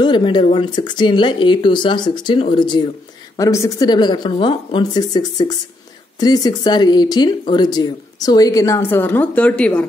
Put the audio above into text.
Reminder 1 16ல் 8 2 are 16, ஒரு 0. மறுபடியும் sixth table cut பண்ணுவோம். 1 6 6 6, 3 6 are 18, ஒரு 0. ஸோ ஒய்க்கு என்ன ஆன்சர் வரணும்? 30 வரணும்.